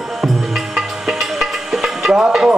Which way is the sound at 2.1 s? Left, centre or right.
Centre.